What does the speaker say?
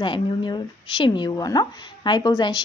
အမျိုးမျိုး၈မျိုးပေါ့နော်။နာရီပုံစံ။